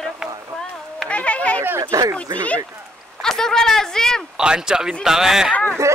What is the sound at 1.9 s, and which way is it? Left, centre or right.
Speech, right.